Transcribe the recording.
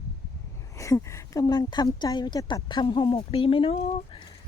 กำลังทำใจว่าจะตัดทำห่อหมกดีไหมเนาะ